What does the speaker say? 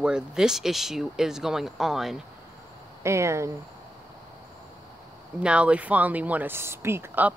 Where this issue is going on, and now they finally want to speak up.